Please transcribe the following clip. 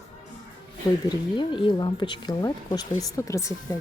Вибір є, і лампочки LED коштують 135.